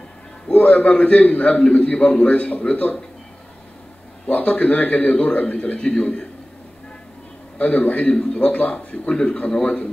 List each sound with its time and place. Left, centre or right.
0.5 s a man's voice: left
2.0 s speech: centre
2.2 s a man's voice: left
4.3 s a man's voice: left
5.8 s a man's voice: centre
7.5 s a man's voice: left
8.1 s speech: centre
8.4 s a man's voice: left